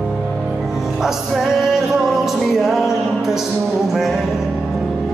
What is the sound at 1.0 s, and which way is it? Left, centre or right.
Music, centre.